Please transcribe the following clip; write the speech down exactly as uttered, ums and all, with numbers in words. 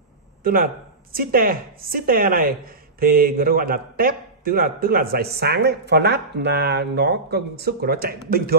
Tức là site, site này thì người ta gọi là tép, tức là tức là giải sáng đấy. Flash là nó công suất của nó chạy bình thường.